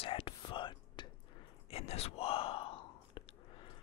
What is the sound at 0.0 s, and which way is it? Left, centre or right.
Whispering, left.